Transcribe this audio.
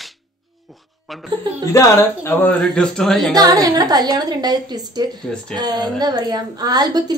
ഇതാണ് അപ്പൊ ഒരു ട്വിസ്റ്റ്. ഇതാണ് ഞങ്ങളുടെ കല്യാണത്തിനുണ്ടായ ട്വിസ്റ്റ്. എന്താ പറയാ, ആൽബത്തിൽ.